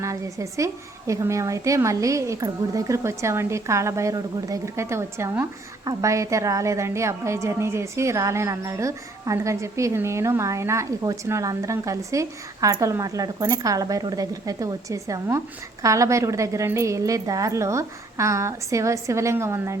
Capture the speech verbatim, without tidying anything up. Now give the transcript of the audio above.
చేసేసి ఇక మేమైతే మళ్ళీ ఇక్కడ గుడి దగ్గరికి వచ్చామండి. కాలభైరవుడు గుడి దగ్గరికి అయితే వచ్చాము. అబ్బాయి అయితే రాలేదండి, అబ్బాయి జర్నీ చేసి రాలేనన్నాడు. అందుకని చెప్పి ఇక నేను, మా ఆయన, ఇక వచ్చిన వాళ్ళందరం కలిసి ఆటోలు మాట్లాడుకొని కాలభైరవుడి దగ్గరికి అయితే వచ్చేసాము. కాలభైరవుడి దగ్గర అండి వెళ్ళే దారిలో శివ శివలింగం ఉందండి.